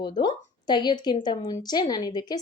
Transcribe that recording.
ತೆಗಿಯೋದಕ್ಕಿಂತ ಮುಂಚೆ ನಾನು ಇದಕ್ಕೆ.